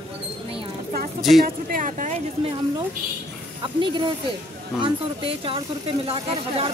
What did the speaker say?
नहीं आया। 750 रुपये आता है, जिसमें हम लोग अपनी गृह से 500 रुपये, 400 रुपये मिलाकर 1000।